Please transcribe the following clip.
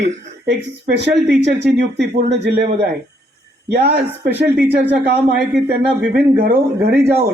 एक स्पेशल टीचरची नियुक्ती पूर्ण जिल्ह्यामध्ये आहे. या स्पेशल टीचरचं काम आहे की त्यांना विभिन्न घरी जाऊन.